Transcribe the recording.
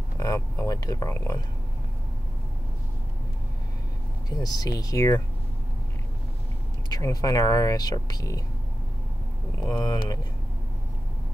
Oh, I went to the wrong one. You can see here, I'm trying to find our RSRP. 1 minute.